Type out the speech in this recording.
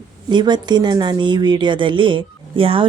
ಇವತ್ತಿನ ನಾನು ಈ ವಿಡಿಯೋದಲ್ಲಿ ಯಾವ